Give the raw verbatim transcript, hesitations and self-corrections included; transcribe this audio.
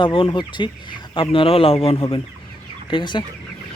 লাভবান হচ্ছি, আপনারাও লাভবান হবেন, ঠিক আছে।